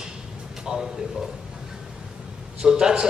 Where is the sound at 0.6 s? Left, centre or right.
Centre.